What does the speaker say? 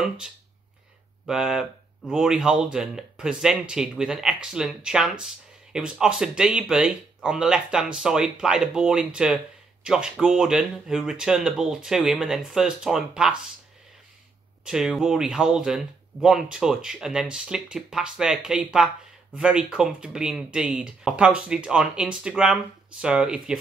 But Rory Holden presented with an excellent chance. It was Osadebe on the left-hand side, played a ball into Josh Gordon, who returned the ball to him, and then first-time pass to Rory Holden, one touch, and then slipped it past their keeper very comfortably indeed. I posted it on Instagram, so if you